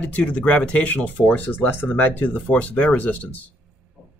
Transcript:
Magnitude of the gravitational force is less than the magnitude of the force of air resistance.